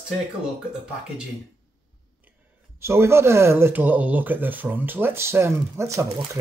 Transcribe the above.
Take a look at the packaging. So we've had a little look at the front. Let's have a look.